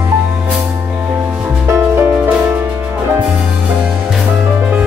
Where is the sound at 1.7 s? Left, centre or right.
Right.